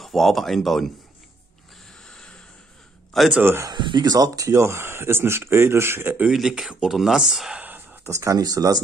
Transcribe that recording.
Wabe einbauen. Also, wie gesagt, hier ist nicht ölig oder nass. Das kann ich so lassen.